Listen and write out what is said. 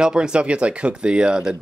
Helper and stuff, you have to like cook the